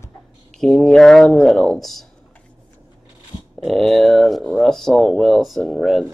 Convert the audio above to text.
Kenyon Reynolds. And Russell Wilson, red.